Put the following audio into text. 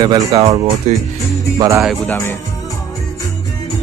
Level का और बहुत ही बड़ा है गोदाम ये।